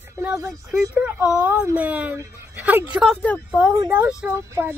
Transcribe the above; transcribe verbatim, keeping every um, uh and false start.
And I was like, creeper, oh man. I dropped the phone. That was so funny.